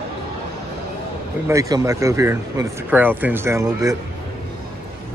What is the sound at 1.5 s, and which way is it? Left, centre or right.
Speech, centre.